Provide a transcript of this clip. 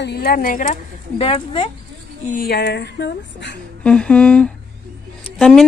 Lila, negra, verde y nada más. También.